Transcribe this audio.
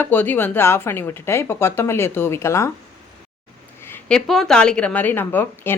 கொதி வந்து ஆஃப் பண்ணி விட்டுட்டேன். இப்போ கொத்தமல்லியை தூவிக்கலாம். எப்போவும் தாளிக்கிற மாதிரி நம்ம.